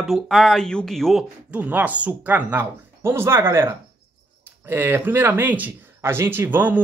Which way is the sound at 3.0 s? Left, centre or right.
Right.